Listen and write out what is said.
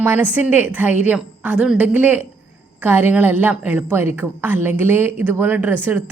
മനസ്സിന്റെ ധൈര്യം അതുണ്ടെങ്കിൽ കാര്യങ്ങളെല്ലാം എളുപ്പമായിരിക്കും. അല്ലെങ്കിൽ ഇതുപോലെ ഡ്രസ്സ് എടുത്ത്.